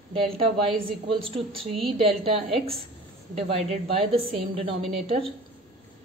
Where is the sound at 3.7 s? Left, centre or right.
Right.